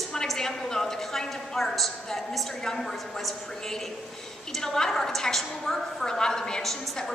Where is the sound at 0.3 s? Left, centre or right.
Centre.